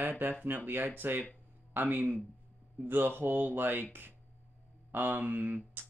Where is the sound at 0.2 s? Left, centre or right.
Right.